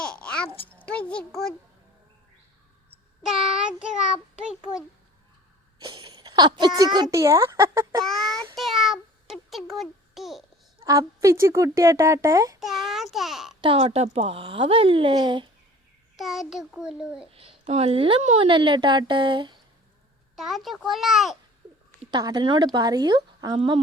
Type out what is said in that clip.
അപ്പിച്ചിക്കുട്ടിയാ? അപ്പിച്ചിക്കുട്ടിയാ ടാട്ടെ? ടാട്ട പാവല്ലേ, നല്ല മോനല്ലേ ടാട്ടെ? ടാട്ടനോട് പറയൂ അമ്മ.